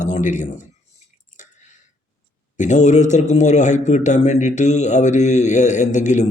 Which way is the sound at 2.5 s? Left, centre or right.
Left.